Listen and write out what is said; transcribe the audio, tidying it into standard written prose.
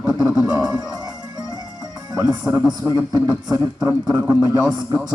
ത്തിലെത്തുന്ന മത്സര വിസ്മയത്തിന്റെ ചരിത്രം പിറക്കുന്ന യാസ്.